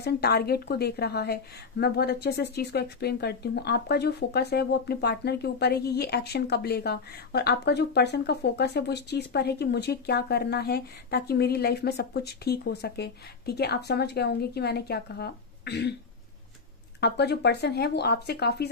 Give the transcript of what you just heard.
Target को देख रहा है। मैं बहुत अच्छे से इस चीज को एक्सप्लेन करती हूँ। आपका जो फोकस है वो अपने पार्टनर के ऊपर है कि ये एक्शन कब लेगा, और आपका जो पर्सन का फोकस है वो इस चीज पर है कि मुझे क्या करना है ताकि मेरी लाइफ में सब कुछ ठीक हो सके। ठीक है, आप समझ गए होंगे कि मैंने क्या कहा। आपका जो पर्सन है वो आपसे काफी